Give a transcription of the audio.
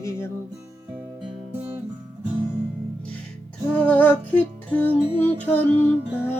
ยง เธอคิดถึงฉันบ้